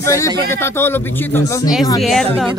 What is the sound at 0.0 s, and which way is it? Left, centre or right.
A man's voice, centre.